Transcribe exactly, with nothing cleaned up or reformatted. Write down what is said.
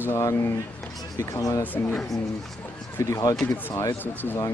Sagen, wie kann man das in, in, für die heutige Zeit sozusagen.